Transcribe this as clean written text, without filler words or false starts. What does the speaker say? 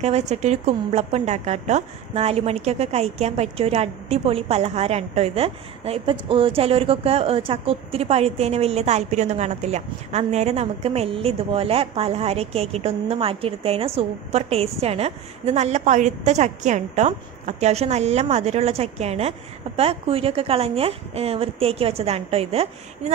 വെച്ചിട്ടൊരു കുമ്പിളപ്പം ഉണ്ടാക്കാം കേട്ടോ. 4 മണിക്കൊക്കെ കഴിക്കാൻ പറ്റിയ ഒരു അടിപൊളി പലഹാരമാണ് കേട്ടോ ഇത്. ഇപ്പം ചിലവർക്കൊക്കെ ചക്ക ഒത്തിരി പഴുത്തതിന് വലിയ താല്പര്യമൊന്നും കാണത്തില്ല. അന്നേരം നമുക്ക് മെല്ലെ ഇതുപോലെ പലഹാരമൊക്കെ ആക്കിയിട്ടൊന്ന് മാറ്റിയെടുത്ത് കഴിഞ്ഞാൽ സൂപ്പർ ടേസ്റ്റാണ്. ഇത് നല്ല പഴുത്ത ചക്കയാണ് കേട്ടോ. അത്യാവശ്യം നല്ല മധുരമുള്ള ചക്കയാണ്. അപ്പോൾ കുരുവൊക്കെ കളഞ്ഞ് വൃത്തിയാക്കി വെച്ചതാണ് കേട്ടോ ഇത്. ഇനി.